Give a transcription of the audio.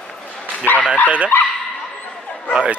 You wanna enter there? Oh, it's